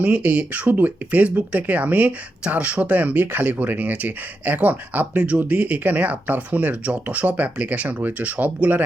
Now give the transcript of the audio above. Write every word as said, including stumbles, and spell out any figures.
আমি এই শুধু ফেসবুক থেকে আমি চারশত এমবি খালি করে নিয়েছি। এখন আপনি যদি এখানে আপনার ফোনের যত সব অ্যাপ্লিকেশন রয়েছে সবগুলার।